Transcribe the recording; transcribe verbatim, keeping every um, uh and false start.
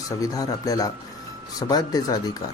संविधान आपल्याला समानतेचा अधिकार.